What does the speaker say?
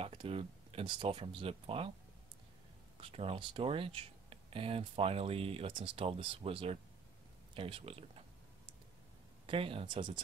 Back to install from zip file, external storage, and finally let's install this wizard, Aeris Wizard. Okay, and it says it's